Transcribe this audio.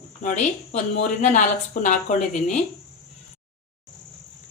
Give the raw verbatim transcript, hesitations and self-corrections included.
ನೋಡಿ, ಒಂದು ಮೂರಿಂದ ನಾಲ್ಕು ಸ್ಪೂನ್ ಹಾಕ್ಕೊಂಡಿದ್ದೀನಿ.